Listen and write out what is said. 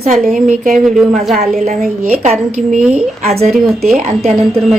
झाले मी काय व्हिडिओ माझा आलेला नाही आहे, कारण की मी आजारी होते आणि त्यानंतर.